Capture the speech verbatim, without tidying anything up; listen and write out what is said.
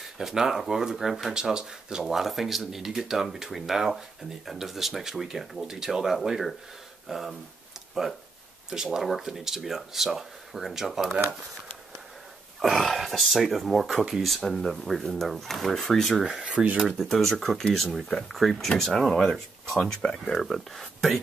If not, I'll go over to the grandparents' house. There's a lot of things that need to get done between now and the end of this next weekend. We'll detail that later. Um, but there's a lot of work that needs to be done. So we're gonna jump on that. Uh, the sight of more cookies in the in the freezer, freezer. Those are cookies, and we've got grape juice. I don't know why there's punch back there, but bacon.